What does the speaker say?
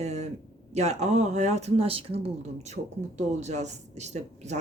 Yani aa hayatımın aşkını buldum. Çok mutlu olacağız. İşte.